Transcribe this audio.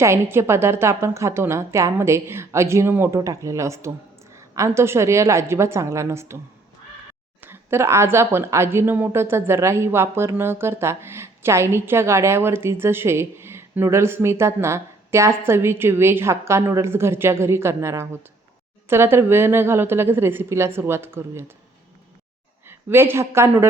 चायनीजचे पदार्थ आपण खातो ना, त्यामध्ये अजिनोमोटो टाकलेला असतो आणि तो शरीराला अजिबात चांगला नसतो. तर आज आपण अजिनोमोटोचा जराही वापर न करता चायनीजच्या गाड्यावरती जसे नूडल्स मिळतात ना, त्याच चवीचे veg hakka noodles घरच्या घरी करणार आहोत. चला तर वेळ न घालवता लगेच रेसिपीला सुरुवात करूयात. Veg hakka noodles.